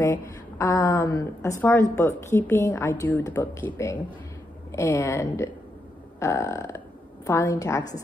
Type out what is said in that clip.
As far as bookkeeping, I do the bookkeeping and filing taxes.